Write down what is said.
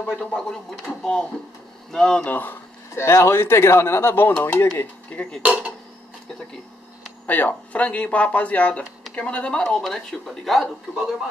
Vai ter um bagulho muito bom. Não, não. É arroz integral, não é nada bom não. E aqui? O que que é aqui? O que é isso aqui? Aí, ó. Franguinho pra rapaziada. Aqui é mané maromba, né, tio? Tá ligado? Que o bagulho é maromba.